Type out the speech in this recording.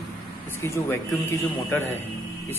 इसकी जो वैक्यूम की जो मोटर है,